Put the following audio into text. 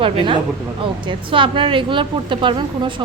পারবে না? Regular পড়তে পারবে। ওকে, সো আপনারা রেগুলার পড়তে পারবেন, কোনো।